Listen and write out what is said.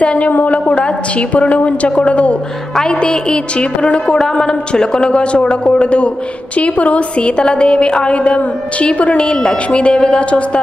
ఈశాన్య మూల కూడా చీపురును ఉంచకూడదు. అయితే ఈ చీపురును కూడా మనం చులకనగా చూడకూడదు. చీపురు శీతలదేవి ఆయుధం. చీపురుని లక్ష్మీదేవిగా చూస్తారు.